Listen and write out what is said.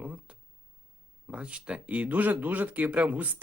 От. Бачите? І дуже-дуже такий прям густий.